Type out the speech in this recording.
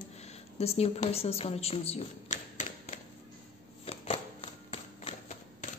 This new person is going to choose you.